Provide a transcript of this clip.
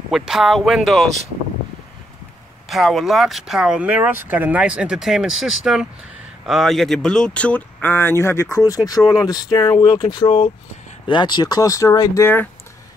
With power windows, power locks, power mirrors, got a nice entertainment system. You got your Bluetooth and you have your cruise control on the steering wheel control. That's your cluster right there.